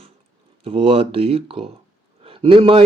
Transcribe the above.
Владико, немає.